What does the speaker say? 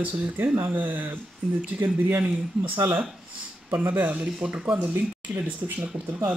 சொல்லியிருக்கேன், நாங்கள் இந்த சிக்கன் பிரியாணி மசாலா பண்ணதை ஆல்ரெடி போட்டிருக்கோம். அந்த லிங்க் கீழே டிஸ்கிரிப்ஷனில் கொடுத்துருக்கோம்.